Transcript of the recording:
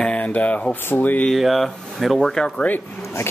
And hopefully it'll work out great.